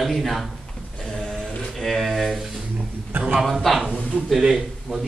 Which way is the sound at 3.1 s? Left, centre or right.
Right.